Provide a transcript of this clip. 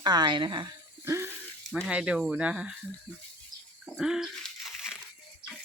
อายนะคะ ไม่ให้ดูนะคะ